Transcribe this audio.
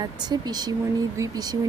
যাচ্ছে পিসিমণি, দুই পিসিমণি।